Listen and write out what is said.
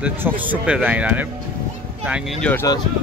Çox super rənglənib. Rəngini görsəz.